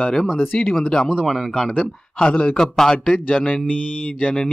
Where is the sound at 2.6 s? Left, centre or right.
Centre.